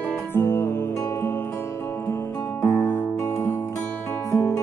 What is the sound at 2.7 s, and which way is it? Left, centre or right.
Music, left.